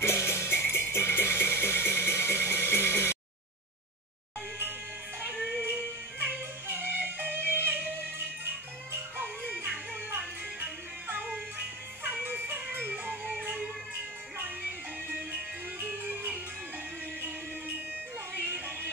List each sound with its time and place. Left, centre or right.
0.0 s music: left
5.6 s music: right
9.7 s music: right
15.1 s music: right
15.9 s music: right